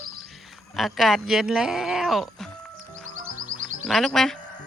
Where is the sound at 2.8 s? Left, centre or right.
Right.